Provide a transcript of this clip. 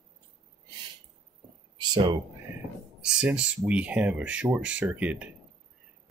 So since we have a short circuit